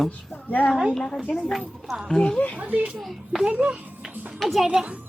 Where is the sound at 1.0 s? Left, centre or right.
Centre.